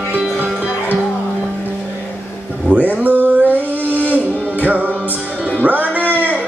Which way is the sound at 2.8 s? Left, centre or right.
Right.